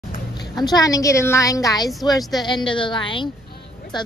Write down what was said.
I'm trying to get in line, guys. Where's the end of the line? So